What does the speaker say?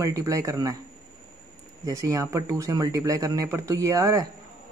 Multiply करना है। जैसे यहाँ पर 2 से मल्टीप्लाई करने पर तो ये आ रहा है।